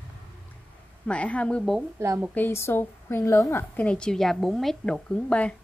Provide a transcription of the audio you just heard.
Mã 24 là một cây xô khoen lớn ạ. Cây này chiều dài 4 m, độ cứng 3.